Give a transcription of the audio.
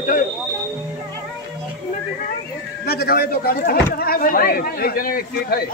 ना जगह है तो गाड़ी एक जने एक सीट है।